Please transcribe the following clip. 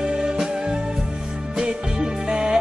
Để tìm mẹ.